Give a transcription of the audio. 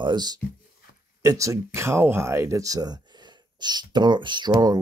It's a cowhide. It's a strong